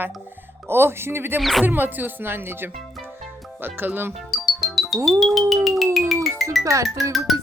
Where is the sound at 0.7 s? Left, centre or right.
Right.